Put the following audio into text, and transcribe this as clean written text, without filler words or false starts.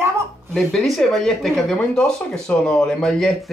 Le bellissime magliette che abbiamo indosso, che sono le magliette